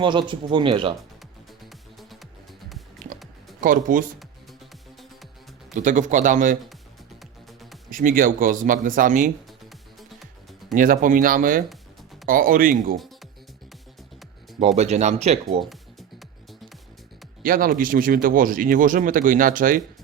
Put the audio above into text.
Może od przepływomierza. Korpus. Do tego wkładamy śmigiełko z magnesami. Nie zapominamy o o-ringu, bo będzie nam ciekło. I analogicznie musimy to włożyć. I nie włożymy tego inaczej.